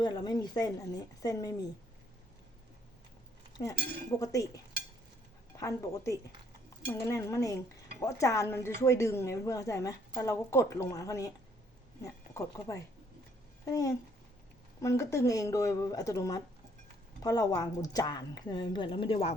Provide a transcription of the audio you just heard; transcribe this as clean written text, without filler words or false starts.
อนเราไม่มีเส้นอันนี้ เส้นไม่มี เนี่ยปกติ พันปกติ มันก็แน่นมันเอง เพราะจานมันจะช่วยดึงไงเพื่อนเข้าใจไหมแล้วเราก็กดลงมาเท่านี้ เนี่ยกดเข้าไปแค่นี้เองมันก็ตึงเองโดยอัตโนมัติ เพราะเราวางบนจานใช่ไหมเพื่อนเราไม่ได้วาง